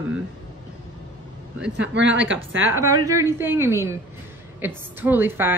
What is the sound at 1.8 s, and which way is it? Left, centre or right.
Speech, right.